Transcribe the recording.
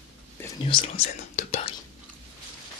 Bienvenue au Salon Zen de Paris.